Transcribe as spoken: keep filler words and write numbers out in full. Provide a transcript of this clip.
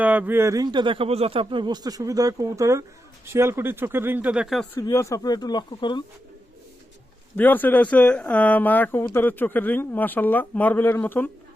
রিংটা দেখাবো যাতে আপনার বুঝতে সুবিধা হয়। কবুতরের শিয়ালকুটির চোখের রিংটা দেখাচ্ছি ভিউয়ার্স, আপনারা একটু লক্ষ্য করুন। ভিউয়ার্স, এটা হচ্ছে মায়া কবুতরের চোখের রিং, মাশাল্লাহ মার্বেলের মতন।